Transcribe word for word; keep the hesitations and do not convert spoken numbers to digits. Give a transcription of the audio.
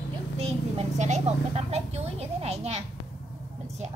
Trước tiên thì mình sẽ lấy một cái tấm lá chuối như thế này nha. Mình sẽ